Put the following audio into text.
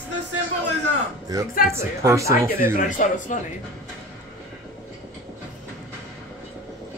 The symbolism. Exactly. Yep, It's a personal I mean, I get it, but I feud. just thought it was funny.